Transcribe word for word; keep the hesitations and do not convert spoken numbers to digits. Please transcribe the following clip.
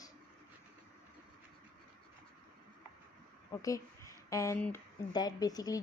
Okay, and that basically.